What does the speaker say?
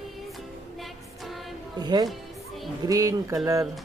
ये है green colour.